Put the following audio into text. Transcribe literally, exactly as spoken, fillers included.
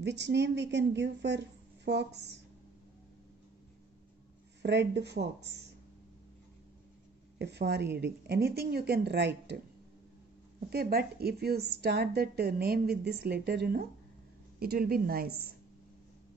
Which name we can give for fox? Fred Fox. F R E D. Anything you can write. Okay, but if you start that name with this letter, you know, it will be nice.